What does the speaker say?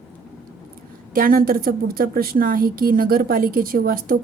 त्यानंतरचा पुढचा प्रश्न आहे की नगरपालिकेचे वास्तव.